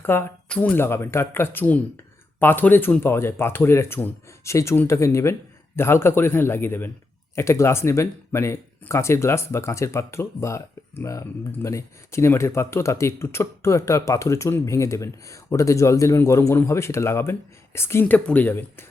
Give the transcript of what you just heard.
চুন লাগাবেন, টাটকা চুন, পাথরে চুন পাওয়া যায়, পাথরের এক চুন, সেই চুনটাকে নেবেন, দিয়ে হালকা করে এখানে লাগিয়ে দেবেন। একটা গ্লাস নেবেন, মানে কাঁচের গ্লাস বা কাঁচের পাত্র বা মানে চিনেমাটির পাত্র, তাতে একটু ছোট্ট একটা পাথরের চুন ভেঙে দেবেন, ওটাতে জল দেবেন, গরম গরম হবে, সেটা লাগাবেন, স্কিনটা পুড়ে যাবে।